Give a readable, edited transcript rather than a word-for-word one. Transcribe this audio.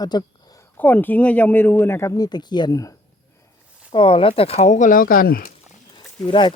อาจจะโค่นทิ้งก็ยังไม่รู้นะครับ นี่ตะเคียน ก็แล้วแต่เขาก็แล้วกัน อยู่ได้